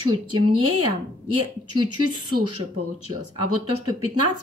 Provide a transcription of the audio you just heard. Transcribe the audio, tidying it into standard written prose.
Чуть темнее и чуть-чуть суше получилось. А вот то, что 15